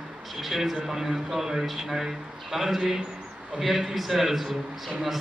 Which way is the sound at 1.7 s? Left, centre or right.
Centre.